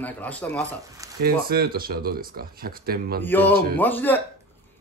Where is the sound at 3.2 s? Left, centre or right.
Centre.